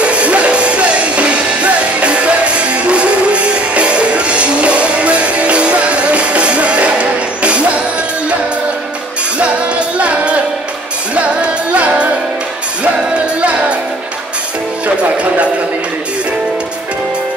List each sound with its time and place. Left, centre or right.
0.0 s music: right
9.4 s music: right
11.8 s music: right